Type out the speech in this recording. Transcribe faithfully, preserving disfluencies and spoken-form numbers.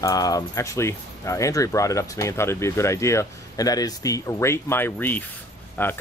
Um, actually, uh, Andrea brought it up to me and thought it'd be a good idea, and that is the Rate My Reef uh,